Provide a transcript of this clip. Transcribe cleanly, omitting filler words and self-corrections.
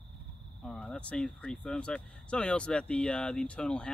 Alright, that seems pretty firm. So something else about the internal